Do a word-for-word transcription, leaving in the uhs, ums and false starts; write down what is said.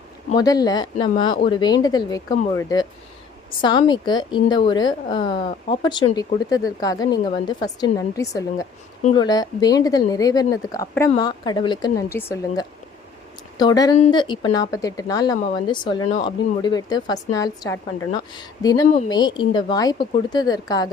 முதல்ல நம்ம ஒரு வேண்டுதல் வைக்கும் பொழுது சாமிக்கு இந்த ஒரு ஆப்பர்ச்சுனிட்டி கொடுத்ததற்காக நீங்கள் வந்து ஃபஸ்ட்டு நன்றி சொல்லுங்கள். உங்களோட வேண்டுதல் நிறைவேறினதுக்கு அப்புறமா கடவுளுக்கு நன்றி சொல்லுங்கள். தொடர்ந்து இப்போ நாற்பத்தெட்டு நாள் நம்ம வந்து சொல்லணும் அப்படின்னு முடிவெடுத்து ஃபஸ்ட் நாள் ஸ்டார்ட் பண்ணுறோன்னா, தினமுமே இந்த வாய்ப்பு கொடுத்ததற்காக.